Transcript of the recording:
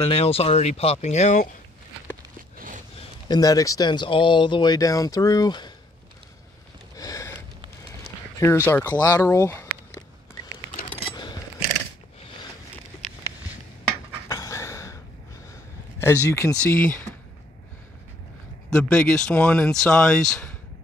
The nails already popping out, and that extends all the way down through. Here's our collateral. As you can see, the biggest one in size.